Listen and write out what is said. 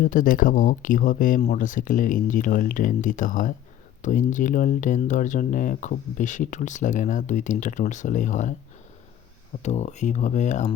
ভিডিওতে দেখাবো কিভাবে মোটরসাইকেলের engine oil drain দিতে হয়। তো engine oil drain দেওয়ার জন্য খুব বেশি টুলস লাগে না, 2-3টা টুলস হলেই হয়। তো এইভাবে।